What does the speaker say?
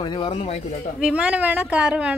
ഇനി വേറൊന്നും വാങ്ങിക്കൂല കേട്ടോ. വിമാനം വേണോ കാറ് വേണോ?